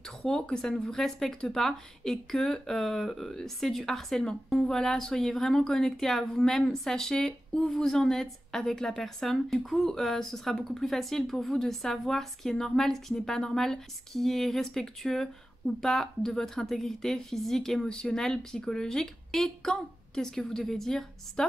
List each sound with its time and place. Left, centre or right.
0.3 s speech: left
17.7 s speech: left
18.1 s a woman's voice: left